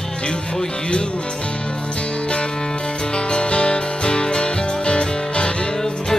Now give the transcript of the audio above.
Do for you.